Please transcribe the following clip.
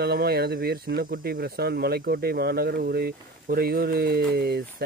நலமா? எனது பெயர் சின்னக்குட்டி பிரசாந்த், மலைக்கோட்டை மாநகர், உறையூர்.